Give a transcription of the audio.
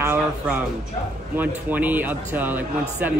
Power from 120 up to like 170.